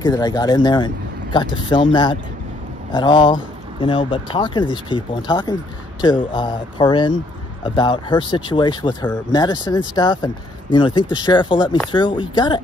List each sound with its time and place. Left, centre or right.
0.0 s speech: centre